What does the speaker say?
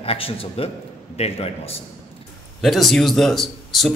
Actions of the deltoid muscle. Let us use the